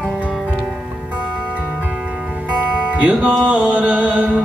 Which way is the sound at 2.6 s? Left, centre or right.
Right.